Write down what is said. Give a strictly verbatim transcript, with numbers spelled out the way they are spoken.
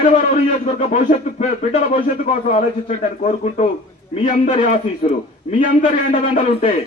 మైలవరం నియోజకవర్గ భవిష్యత్తు, బిడ్డల భవిష్యత్తు కోసం ఆలోచించండి అని కోరుకుంటూ, మీ అందరి ఆశీస్సులు, మీ అందరి అండదండలు ఉంటే.